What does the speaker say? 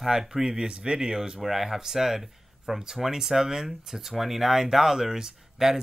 Had previous videos where I have said from $27 to $29, that is